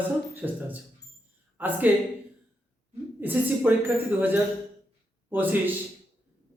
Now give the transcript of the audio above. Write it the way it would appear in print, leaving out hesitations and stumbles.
আছো, সুস্থ আছো। আজকে এসএসসি পরীক্ষার্থী 2025।